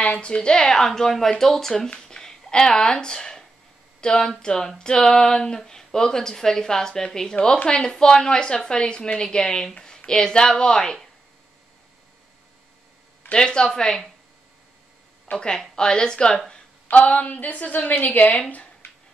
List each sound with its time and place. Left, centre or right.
0.0 s speech: left; by 1.9 s centre
1.9 s a sound: centre
4.0 s speech: centre
13.3 s speech: centre
15.3 s speech: centre
16.9 s a woman's voice: left